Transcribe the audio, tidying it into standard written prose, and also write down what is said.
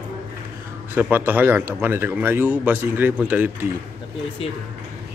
Sepatah arang tak pandai cakap Melayu, bahasa Inggeris pun tak reti. Tapi IC ada.